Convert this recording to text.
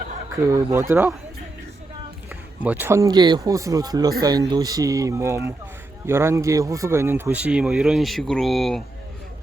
그 뭐더라? 뭐 1,000개의 호수로 둘러싸인 도시, 뭐 11개의 호수가 있는 도시, 뭐 이런 식으로.